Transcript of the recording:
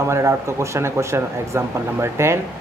हमारे डाउट का क्वेश्चन है question example number 10।